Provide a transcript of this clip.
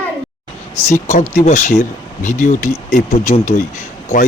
শিক্ষক দিবসের ভিডিওটি এই পর্যন্তই।